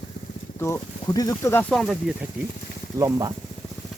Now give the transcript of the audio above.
তো খুঁটিযুক্ত গাছও আমরা দিয়ে থাকি লম্বা।